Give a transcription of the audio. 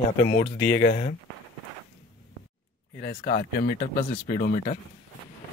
यहाँ पे मोड्स दिए गए हैं। ये रहा इसका RPM metre plus speedometer.